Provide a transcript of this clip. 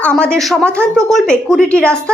আমাদের সমাধান প্রকল্পে 20টি রাস্তা।